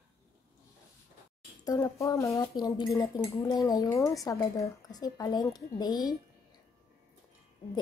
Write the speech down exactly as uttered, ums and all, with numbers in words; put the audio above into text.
Ito na po ang mga pinambili nating gulay ngayong Sabado kasi palengke day.